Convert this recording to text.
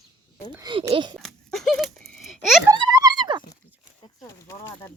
এ। বড় আদার।